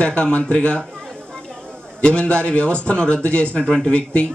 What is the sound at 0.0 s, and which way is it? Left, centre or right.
Speech, left.